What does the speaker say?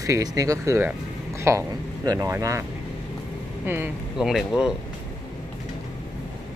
ฟีสนี่ก็คือแบบของเหลือน้อยมาก ลงเหลงเวอร์